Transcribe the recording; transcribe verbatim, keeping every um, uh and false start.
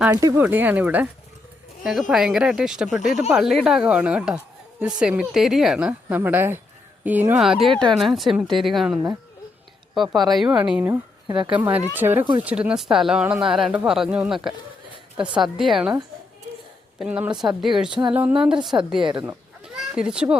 അടിപൊളിയാണിവിടെ. ഞങ്ങൾക്ക് ഭയങ്കരമായിട്ട് ഇഷ്ടപ്പെട്ടു. ഇത് പള്ളിയുടെ അകമാണ് കേട്ടോ. ഇത് സെമിത്തേരിയാണ്. നമ്മുടെ ഈനു ആദ്യമായിട്ടാണ് സെമിത്തേരി കാണുന്നത്. അപ്പോൾ പറയുവാണ് ഈനു, ഇതൊക്കെ മരിച്ചവരെ കുഴിച്ചിടുന്ന സ്ഥലമാണെന്ന് ആരാണ്ട് പറഞ്ഞു എന്നൊക്കെ. ഇത് സദ്യയാണ്. പിന്നെ നമ്മൾ സദ്യ കഴിച്ചു. നല്ല ഒന്നാം തരം സദ്യയായിരുന്നു. തിരിച്ചു പോ.